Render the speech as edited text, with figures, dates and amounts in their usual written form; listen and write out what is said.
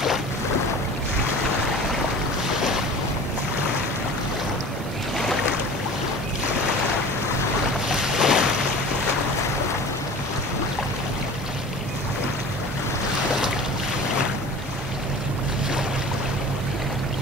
(no speech)